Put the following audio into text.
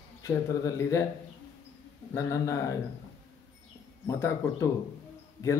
ಕ್ಷೇತ್ರದಲ್ಲಿದೆ. ನನ್ನನ್ನು ಮತ ಕೊಟ್ಟು.